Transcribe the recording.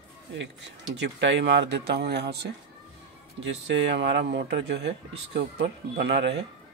एक zip tie मार देता हूँ यहाँ से, जिससे हमारा मोटर जो है इसके ऊपर बना रहे।